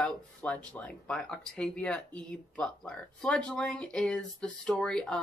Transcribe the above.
Fledgling by Octavia E. Butler. Fledgling is the story